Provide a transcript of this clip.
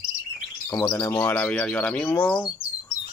Como tenemos al aviario ahora mismo.